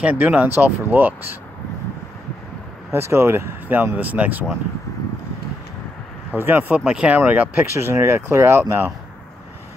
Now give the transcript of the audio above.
Can't do nothing. It's all for looks. Let's go down to this next one. I was going to flip my camera. I got pictures in here. I got to clear out now.